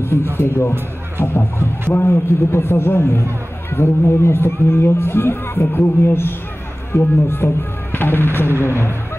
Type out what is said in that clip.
Rosyjskiego ataku. Jak i wyposażenie zarówno jednostek niemieckich, jak również jednostek Armii Czerwonej.